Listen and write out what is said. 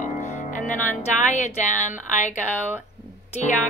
And then on diadem, I go D.